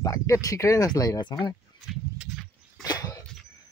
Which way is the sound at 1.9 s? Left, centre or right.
Centre.